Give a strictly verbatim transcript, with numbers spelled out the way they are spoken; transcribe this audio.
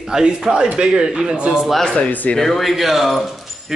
Uh, he's probably bigger even since oh, last time you've seen him. Here we go.